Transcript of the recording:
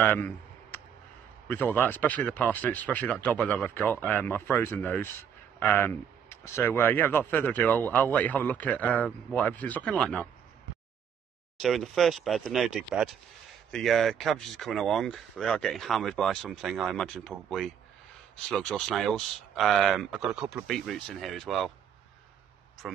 With all that, especially the parsnips, especially that dobber that I've got. I've frozen those. So yeah, without further ado, I'll let you have a look at what everything's looking like now. So in the first bed, the no-dig bed, the cabbages are coming along. They are getting hammered by something, I imagine probably slugs or snails. I've got a couple of beetroots in here as well from